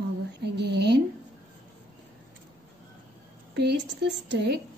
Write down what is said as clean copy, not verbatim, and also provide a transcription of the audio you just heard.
Again, paste the stick.